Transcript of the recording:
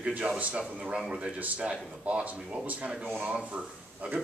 Good job of stuffing the run where they just stack in the box. I mean, what was kind of going on for a good